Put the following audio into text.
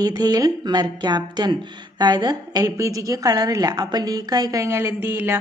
Ethyl mercaptan. അതായത് LPGക്ക് കളറില്ല, അപ്പോൾ ലീക്കായി കഴിഞ്ഞാൽ എന്ത് ചെയ്യില്ല?